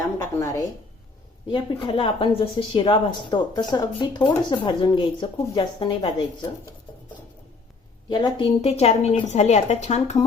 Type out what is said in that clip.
टाकणार आहे. या पिठाला आपण जसं शिरा भाजतो तसं अगदी थोडंसं भाजून घ्यायचं, खूप जास्त नाही भाजायचं. याला 3 ते 4 मिनिट झाले. आता छान खमंग.